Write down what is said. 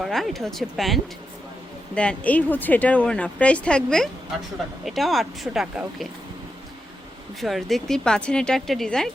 করা। এটা হচ্ছে প্যান্ট, দেন এই হচ্ছে এটার ওড়না। প্রাইস থাকবে 800 টাকা। এটাও 800 টাকা। ওকে, দেখতেই পাচ্ছেন এটা একটা ডিজাইন।